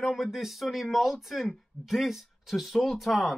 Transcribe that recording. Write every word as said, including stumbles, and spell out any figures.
On with this Sonny Malton diss to Sultan.